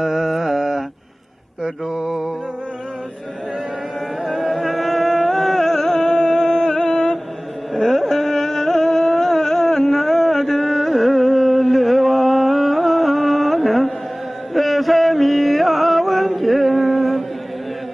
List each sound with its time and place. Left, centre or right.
0.0 s mantra: centre
2.0 s mantra: centre
4.2 s music: centre
5.9 s music: centre
6.6 s a sound: left; by 13.9 s centre
14.5 s music: centre